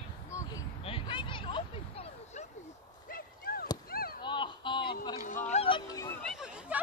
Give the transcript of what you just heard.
Hey. Oh,